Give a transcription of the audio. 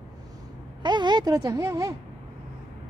早い早い、トラちゃん、早い早い。